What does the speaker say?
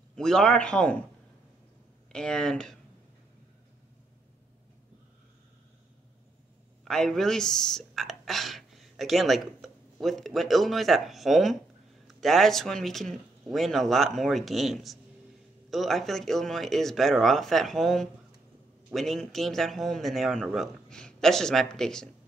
We are at home, and I really, again, like, when Illinois is at home, that's when we can win a lot more games. I feel like Illinois is better off at home, winning games at home, than they are on the road. That's just my prediction.